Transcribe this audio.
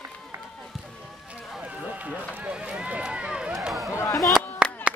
Come on!